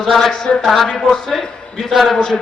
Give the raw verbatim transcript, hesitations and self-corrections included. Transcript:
রোজা রাখছে, তারাবি পড়ছে, বিচারে বসে।